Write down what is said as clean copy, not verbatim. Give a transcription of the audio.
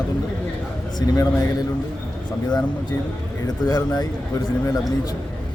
സിനിമയുടെ മേഖലയിലുണ്ട്, സംവിധാനം ചെയ്തു, എഴുത്തുകാരനായി ഒരു സിനിമയിൽ അഭിനയിച്ചു.